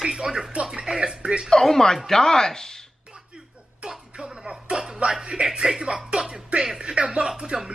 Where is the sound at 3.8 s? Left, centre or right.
Centre.